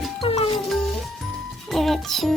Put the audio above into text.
Tamamdır. Evet, şimdi.